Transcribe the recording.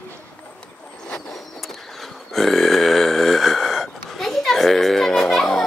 Teď tam se dostane.